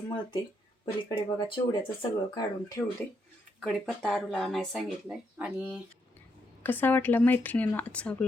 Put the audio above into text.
मळते. पलीकडे बघा, चिवड्याचं सगळं काढून ठेवते. कढीपत्ता आरूला आणायला सांगितलंय. आणि कसा वाटला मैत्रिणींना आजचा?